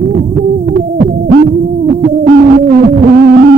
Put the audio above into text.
(no speech)